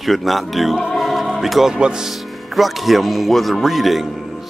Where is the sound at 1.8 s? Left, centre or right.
Centre.